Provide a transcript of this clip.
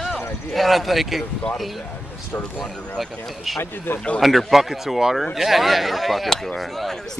And I'm thinking, he like a fish. I did that. Under buckets of water? Yeah. Under buckets of water.